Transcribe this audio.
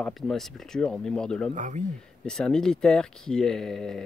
Rapidement la sépulture en mémoire de l'homme. Ah oui. Mais c'est un militaire qui est.